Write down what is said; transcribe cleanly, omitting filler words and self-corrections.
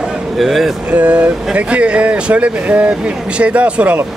Evet. Peki şöyle bir şey daha soralım.